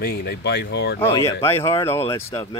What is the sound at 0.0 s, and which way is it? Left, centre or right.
Speech, left.